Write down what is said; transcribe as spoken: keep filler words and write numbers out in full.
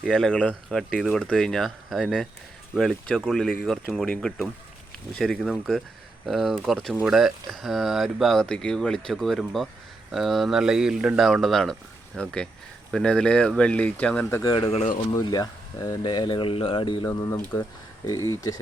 ഈ ഇലകൾ കട്ട് ചെയ്ത് കൊടുത്തു കഴിഞ്ഞാൽ അതിന് വെളിച്ചമൊക്കെ ഉള്ളിലേക്ക് കുറച്ചും കൂടിയും കിട്ടും. ശരിക്കും നമുക്ക് കുറച്ചും കൂടെ ആ ഒരു ഭാഗത്തേക്ക് വെളിച്ചമൊക്കെ വരുമ്പോൾ നല്ല ഈൽഡ് ഉണ്ടാവേണ്ടതാണ്. ഓക്കെ, പിന്നെ ഇതിൽ വെള്ളീച്ച അങ്ങനത്തെ കേടുകൾ ഒന്നുമില്ല. അതിന്റെ ഇലകളിൽ അടിയിലൊന്നും നമുക്ക് ഈച്ച.